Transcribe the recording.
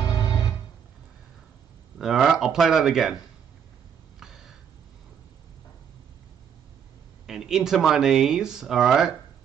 Alright, I'll play that again. And into my knees, alright.